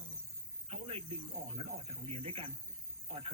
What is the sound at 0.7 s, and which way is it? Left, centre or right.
Speech, centre.